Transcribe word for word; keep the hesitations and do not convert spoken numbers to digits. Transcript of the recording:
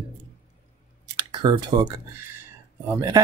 Curved hook. Um, and I